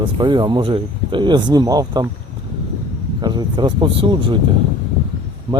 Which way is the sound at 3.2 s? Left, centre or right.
Centre.